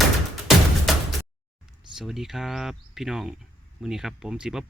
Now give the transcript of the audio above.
สวัสดีครับพี่น้องมื้อนี้ครับผมสิมา